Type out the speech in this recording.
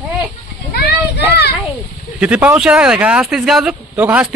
किती पाऊस लागलाय का? हसतीस गाजूक तो हसते.